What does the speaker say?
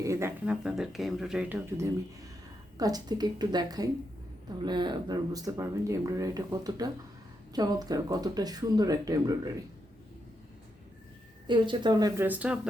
এই দেখেন, আপনাদেরকে এমব্রয়ডারিটাও যদি আমি কাছ থেকে একটু দেখাই তাহলে আপনারা বুঝতে পারবেন যে এমব্রয়ডারিটা কতটা চমৎকার, কতটা সুন্দর একটা এমব্রয়ডারি। এই হচ্ছে তাহলে ড্রেসটা।